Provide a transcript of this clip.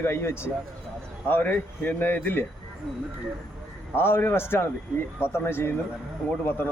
കൈ വെച്ച് ആ ഒരു പിന്നെ ഇതില്ലേ, ആ ഒരു റെസ്റ്റാണിത്. ഈ 10 എണ്ണം ചെയ്യുന്നു, അങ്ങോട്ട് 10 എണ്ണം.